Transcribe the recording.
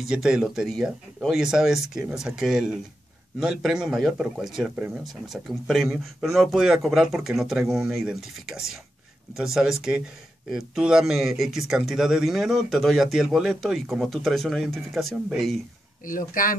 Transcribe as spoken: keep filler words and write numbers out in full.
Billete de lotería. Oye, ¿sabes qué? Me saqué el, no el premio mayor, pero cualquier premio. O sea, me saqué un premio, pero no lo puedo ir a cobrar porque no traigo una identificación. Entonces, ¿sabes qué? Eh, tú dame X cantidad de dinero, te doy a ti el boleto y como tú traes una identificación, ve y Lo.